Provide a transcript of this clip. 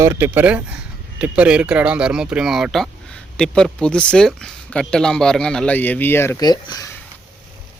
Tipper இருக்கிற இடம் தருமபுரி மாவட்டம். டிப்பர் புதுசு, கட்டெல்லாம் பாருங்கள், நல்லா ஹெவியாக இருக்குது.